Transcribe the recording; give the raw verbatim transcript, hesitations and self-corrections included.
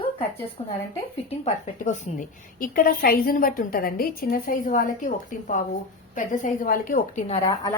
Cut చేసుకున్నారంటే fitting perfect గా వస్తుంది. ఇక్కడ సైజుని బట్టి ఉంటదండి. చిన్న సైజు వాళ్ళకి ఒకటి పావు, పెద్ద సైజు వాళ్ళకి ఒకటిన్నర అలా.